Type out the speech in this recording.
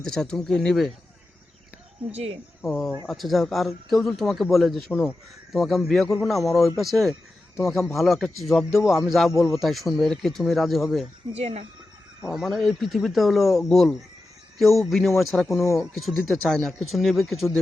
চায়, তুমি কি নেবে? জি। ও আচ্ছা, যাই হোক। আর কেউ যদি তোমাকে বলে যে শোনো, তোমাকে আমি বিয়ে করবো না, আমার ওই পাশে তোমাকে আমি ভালো একটা জব দেবো, আমি যা বলবো তাই শুনবে, এটা কি তুমি রাজি হবে? জি না। ও, মানে এই পৃথিবীতে হলো গোল, কেউ বিনিময় ছাড়া কোনো কিছু দিতে চায় না, কিছু নেবে কিছু দেবে।